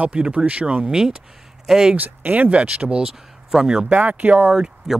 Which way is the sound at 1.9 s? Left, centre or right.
Right.